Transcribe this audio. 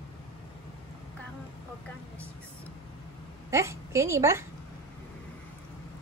我刚也洗手。来，给你吧。